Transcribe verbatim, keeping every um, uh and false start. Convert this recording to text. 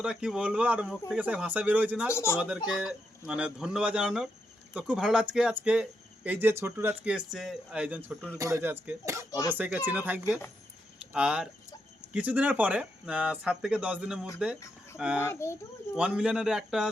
কি বলবো আর মুখ থেকে সেই ভাষা বেরোয়ছে না তোমাদেরকে মানে ধন্যবাদ জানানোর। তো খুব ভালো লাগছে আজকে এই যে ছোট্টুর আজকে এসছে, একজন ছোট্টুর করেছে আজকে, অবশ্যই একে চিনে থাকবে। আর কিছুদিনের পরে আহ, সাত থেকে দশ দিনের মধ্যে ওয়ান মিলিয়নের একটা।